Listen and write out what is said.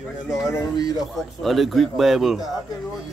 No, I don't read a fuck. Or the Greek Bible.